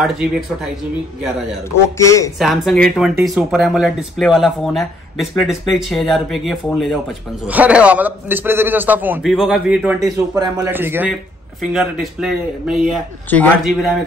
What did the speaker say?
8 GB 128 GB 11,000 रुपए। Okay. Samsung A20 super AMOLED display वाला phone है, डिस्प्ले 6,000 रुपए की है, फोन ले जाओ 5500। अरे वाह, मतलब डिस्प्ले से भी सस्ता फोन। वीवो का V20 super AMOLED display, finger display में ही है, 8 GB RAM।